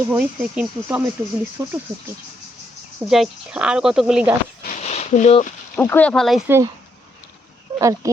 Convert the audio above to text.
হয়েছে, কিন্তু টমেটোগুলি ছোট ছোট। যাই, আর কতগুলি গাছ হলো করে ফেলাইছে আর কি।